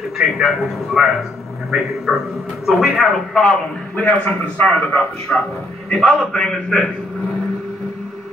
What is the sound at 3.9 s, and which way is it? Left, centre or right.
A man's voice, left.